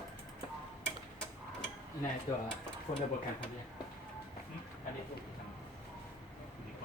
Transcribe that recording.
Anai dua folder โปรแกรม พอดี พอดี